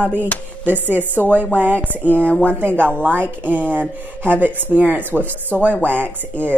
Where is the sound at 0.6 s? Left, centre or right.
Right.